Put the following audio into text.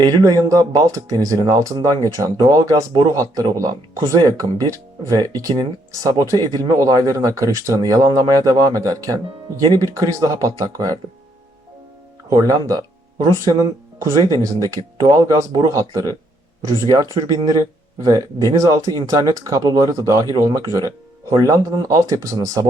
Eylül ayında Baltık Denizi'nin altından geçen doğal gaz boru hatları olan Kuzey Akım 1 ve 2'nin sabote edilme olaylarına karıştığını yalanlamaya devam ederken yeni bir kriz daha patlak verdi. Hollanda, Rusya'nın Kuzey Denizi'ndeki doğal gaz boru hatları, rüzgar türbinleri ve denizaltı internet kabloları da dahil olmak üzere Hollanda'nın altyapısını sabote